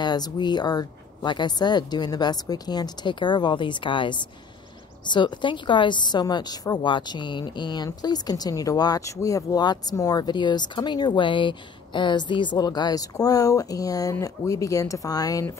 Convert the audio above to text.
As we are, like I said, doing the best we can to take care of all these guys. So thank you guys so much for watching, and please continue to watch. We have lots more videos coming your way as these little guys grow and we begin to find